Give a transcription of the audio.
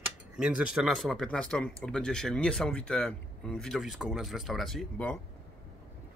Między 14 a 15 odbędzie się niesamowite widowisko u nas w restauracji, bo...